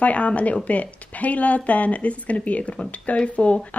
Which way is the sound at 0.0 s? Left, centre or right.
Left.